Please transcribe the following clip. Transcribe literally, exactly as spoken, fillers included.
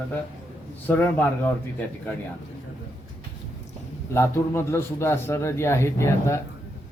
आता सरळ मार्गावरती त्या ठिकाणी आणलं. लातूरमधलं सुद्धा असणारं जे आहे ते आता.